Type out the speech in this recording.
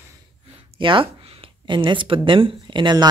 Yeah, and let's put them in a line.